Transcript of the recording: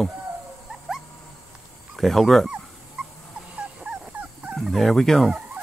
Okay, hold her up. There we go.